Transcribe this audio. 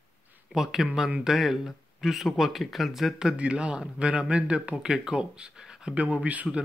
Qualche mantella, giusto qualche calzetta di lana, veramente poche cose. Abbiamo vissuto.